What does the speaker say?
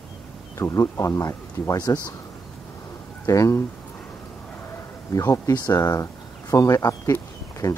to root on my devices. Then we hope this firmware update can